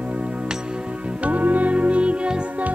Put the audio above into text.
U dnevnik.